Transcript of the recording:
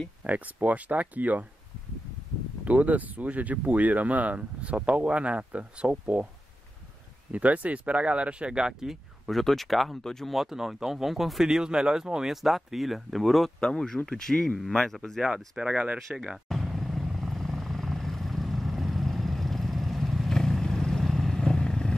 A EcoSport tá aqui, ó. Toda suja de poeira, mano. Só tá a nata, só o pó. Então é isso aí, esperar a galera chegar aqui. Hoje eu tô de carro, não tô de moto não. Então vamos conferir os melhores momentos da trilha. Demorou? Tamo junto demais, rapaziada. Espera a galera chegar.